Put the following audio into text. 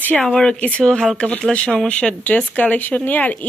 আবারও কিছু হালকা পাতলা সমস্যার ড্রেস কালেকশন নিয়ে। আর